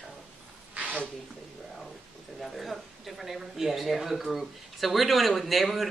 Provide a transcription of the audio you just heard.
Toby said you were out with another Different neighborhood. Yeah, neighborhood group. So we're doing it with neighborhood.